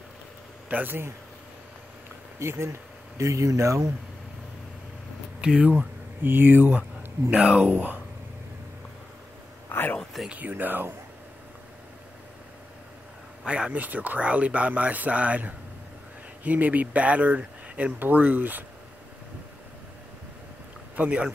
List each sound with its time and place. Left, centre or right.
0.7 s speech: right
2.3 s speech: right
3.2 s speech: right
5.4 s speech: centre
6.2 s speech: right
9.7 s a sound: left
10.3 s speech: right
13.5 s speech: centre
20.9 s a man's voice: right